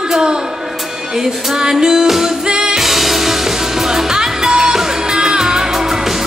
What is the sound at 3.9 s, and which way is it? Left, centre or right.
Music, centre.